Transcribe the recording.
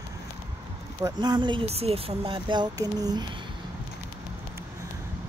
But normally you see it from my balcony.